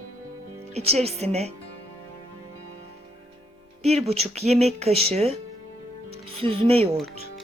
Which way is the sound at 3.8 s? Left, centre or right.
Right.